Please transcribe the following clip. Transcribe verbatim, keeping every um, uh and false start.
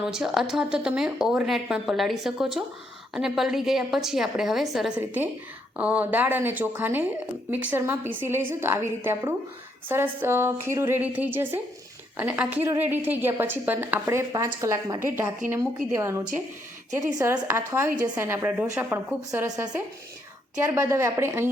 છે, અથવા તો તમે ઓવરનાઇટ પણ પલાળી શકો છો. અને પલળી ગયા પછી આપણે હવે સરસ રીતે દાળ અને ચોખાને મિક્સરમાં પીસી લઈશું. તો આવી રીતે આપણું સરસ ખીરું રેડી થઈ જશે. અને આ ખીરું રેડી થઈ ગયા પછી પણ આપણે પાંચ કલાક માટે ઢાંકીને મૂકી દેવાનું છે, જેથી સરસ આથો આવી જશે અને આપણા ઢોસા પણ ખૂબ સરસ હશે. ત્યારબાદ હવે આપણે અહીં.